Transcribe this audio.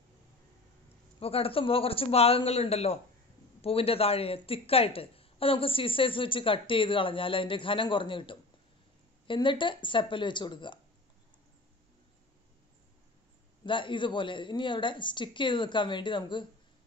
അപ്പോൾ കടത്തുമ്പോൾ കുറച്ച് ഭാഗങ്ങളുണ്ടല്ലോ പൂവിന്റെ താഴെ തിക്കായിട്ട്, അത് നമുക്ക് സീസേഴ്സ് വെച്ച് കട്ട് ചെയ്ത് കളഞ്ഞാൽ അതിന്റെ ഘനം കുറഞ്ഞ് കിട്ടും. എന്നിട്ട് സെപ്പൽ വെച്ച് കൊടുക്കുക. ഇതാ ഇതുപോലെ. ഇനി അവിടെ സ്റ്റിക്ക് ചെയ്ത് നിൽക്കാൻ വേണ്ടി നമുക്ക്